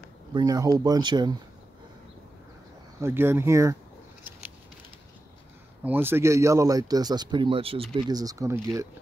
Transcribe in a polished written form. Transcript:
Bring that whole bunch in. Again here. And once they get yellow like this, that's pretty much as big as it's gonna get.